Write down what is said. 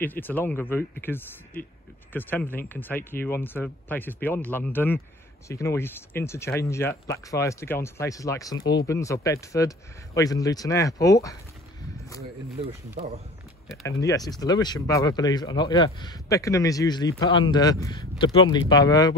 It's a longer route because Thameslink can take you onto places beyond London, so you can always interchange at Blackfriars to go onto places like St Albans or Bedford or even Luton Airport. We're in Lewisham Borough. And yes, it's the Lewisham Borough, believe it or not, yeah. Beckenham is usually put under the Bromley Borough.